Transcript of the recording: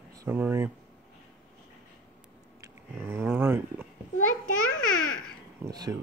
Summary. Alright. What that? Let's see.